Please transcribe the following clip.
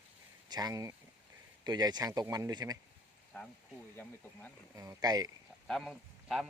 ช้างตัวใหญ่ช้างตกมันด้วยใช่ไหม ช้างผู้ยังไม่ตกมัน ใกล้ ช้างมันช้าง